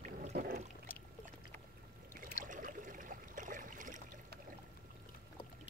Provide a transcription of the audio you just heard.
(no speech)